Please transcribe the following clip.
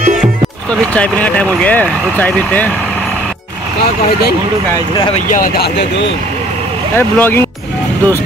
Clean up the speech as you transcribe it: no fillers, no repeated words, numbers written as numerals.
तो अभी चाय पीने का टाइम हो गया है, तो चाय पीते हैं। भैया बता दो। अरे ब्लॉगिंग दोस्तों।